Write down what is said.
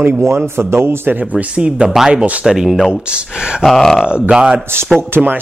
21, for those that have received the Bible study notes, God spoke to my